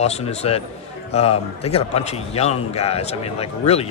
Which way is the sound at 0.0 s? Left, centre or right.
Centre.